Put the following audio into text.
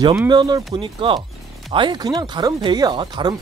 옆면을 보니까 아예 그냥 다른 배야. 다른.